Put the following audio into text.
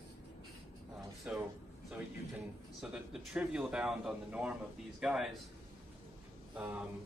So you can, so the trivial bound on the norm of these guys.